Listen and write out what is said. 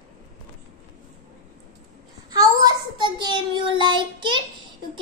How was the game? You like it? You